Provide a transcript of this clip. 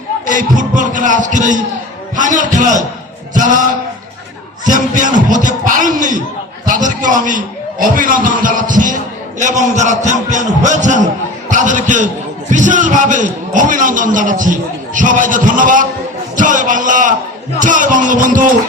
এই ফুটবল খেলা আজকের এই ফাইনাল খেলায় যারা চ্যাম্পিয়ন হতে পারেননি তাদেরকেও আমি অভিনন্দন জানাচ্ছি এবং যারা চ্যাম্পিয়ন হয়েছেন তাদেরকে বিশেষভাবে অভিনন্দন জানাচ্ছি। সবাইকে ধন্যবাদ। জয় বাংলা, জয় বঙ্গবন্ধু।